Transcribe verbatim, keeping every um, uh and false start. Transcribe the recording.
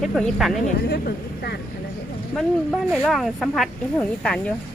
เห็ดเผิงอีตันนี่นี่ อันนี้เห็ดเผิงอีตันอันนั้นเห็ดเผิง มันบ้านในร่องสัมผัสเห็ดเผิงอีตันอยู่